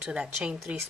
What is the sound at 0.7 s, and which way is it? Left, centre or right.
Speech, right.